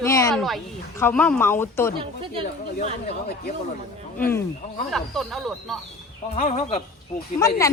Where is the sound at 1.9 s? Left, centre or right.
Centre.